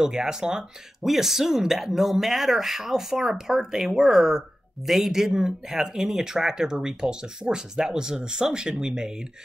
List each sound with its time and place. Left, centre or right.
0.0 s speech: centre
1.0 s speech: centre